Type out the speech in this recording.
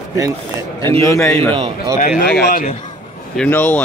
And no name. You don't. Okay, I got you. You're no one.